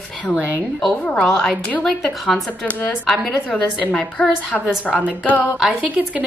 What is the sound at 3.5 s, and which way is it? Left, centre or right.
A woman's voice, left.